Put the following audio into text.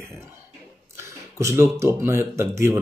हैं। कुछ लोग तो अपना तकदीर।